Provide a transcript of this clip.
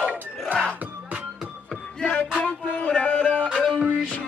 E é porara, eu.